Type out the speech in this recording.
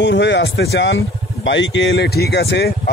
হয়ে আসতে চান, বাইকে এলে ঠিক আছে।